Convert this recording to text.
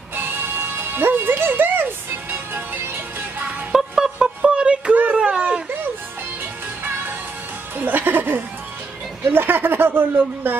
Dance, dali, dance! Purikura! Dance! Wala. Wala, nahulog na.